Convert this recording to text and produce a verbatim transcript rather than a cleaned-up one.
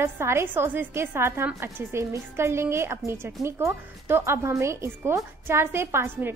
सारे सॉसेस के साथ हम अच्छे से मिक्स कर लेंगे अपनी चटनी को। तो अब हमें इसको चार से पाँच मिनट।